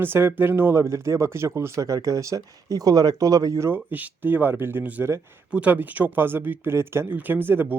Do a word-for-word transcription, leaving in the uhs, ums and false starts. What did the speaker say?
Sebepleri ne olabilir diye bakacak olursak arkadaşlar. İlk olarak dolar ve euro eşitliği var bildiğiniz üzere. Bu tabii ki çok fazla büyük bir etken. Ülkemizde de bu.